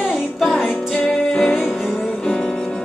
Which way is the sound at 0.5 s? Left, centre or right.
Left.